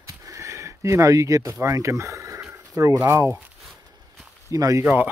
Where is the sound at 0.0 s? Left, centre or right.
Right.